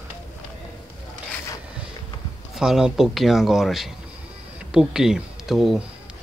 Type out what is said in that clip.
Falar um pouquinho agora, gente. Um pouquinho. Tô.